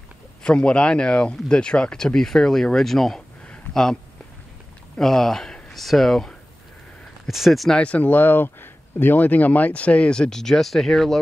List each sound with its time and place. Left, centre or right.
0.4 s speech: centre
5.0 s speech: centre
7.2 s speech: centre
7.7 s speech: left
8.0 s speech: left; by 11.1 s centre